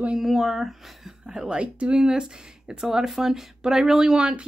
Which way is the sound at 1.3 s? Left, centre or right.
Centre.